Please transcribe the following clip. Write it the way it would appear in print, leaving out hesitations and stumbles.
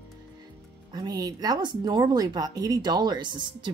I mean, that was normally about $80 to